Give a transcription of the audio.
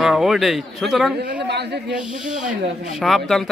ওইটাই। সুতরাং সাবধান।